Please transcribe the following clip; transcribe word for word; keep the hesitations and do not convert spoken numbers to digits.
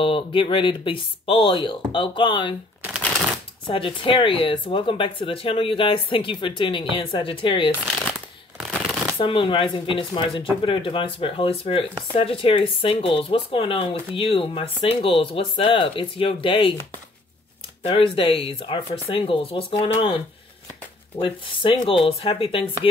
Get ready to be spoiled, okay? Sagittarius, welcome back to the channel, you guys. Thank you for tuning in, Sagittarius. Sun, Moon, Rising, Venus, Mars, and Jupiter, Divine Spirit, Holy Spirit. Sagittarius singles, what's going on with you, my singles? What's up? It's your day. Thursdays are for singles. What's going on with singles? Happy Thanksgiving.